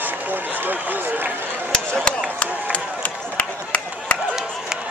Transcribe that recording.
Shake it off.